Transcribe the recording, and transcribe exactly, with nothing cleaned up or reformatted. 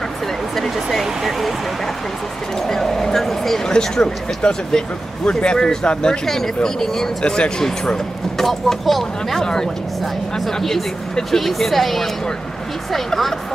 Crux of it, instead of just saying there is no bathrooms listed in the bill. It doesn't say the word That's true. It doesn't, the word bathroom is not mentioned in the bill. That's actually true. Well, we're calling him out for what he's saying. So I'm, I'm he's, getting the picture of the he's kid is more saying, important. he's saying, I'm